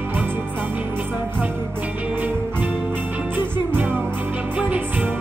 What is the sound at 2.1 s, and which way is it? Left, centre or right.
Music, right.